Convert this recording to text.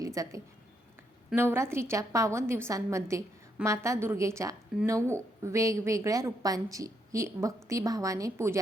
जाते. नवरात्रीच्या पावन दिवसांमध्ये माता दुर्गेच्या 9 वेगवेगळ्या रूपांची ही भक्तिभावाने पूजा.